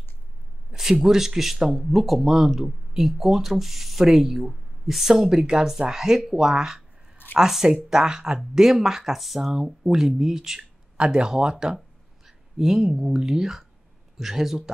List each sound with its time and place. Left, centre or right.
0.7 s speech: centre
11.0 s a man's voice: centre